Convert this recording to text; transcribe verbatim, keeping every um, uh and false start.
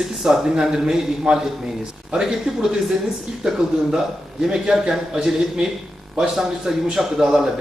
Sekiz saat dinlendirmeyi ihmal etmeyiniz. Hareketli protezleriniz ilk takıldığında yemek yerken acele etmeyip başlangıçta yumuşak gıdalarla